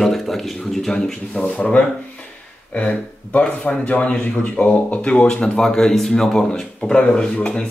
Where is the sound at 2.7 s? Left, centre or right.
Left.